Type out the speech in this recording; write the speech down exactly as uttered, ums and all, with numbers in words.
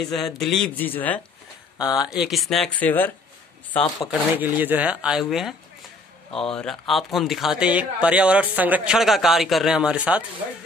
जो है दिलीप जी जो है एक स्नैक सेवर सांप पकड़ने के लिए जो है आए हुए हैं और आपको हम दिखाते हैं एक पर्यावरण संरक्षण का कार्य कर रहे हैं हमारे साथ।